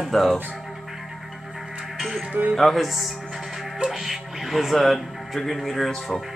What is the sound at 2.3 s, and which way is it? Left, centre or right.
Speech, right.